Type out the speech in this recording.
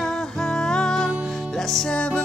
La seven.